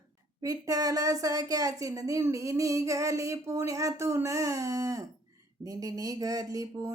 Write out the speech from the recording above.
विठ्ठल सख्याची दिंडी निघाली पुण्यातून, दिंडी निघाली.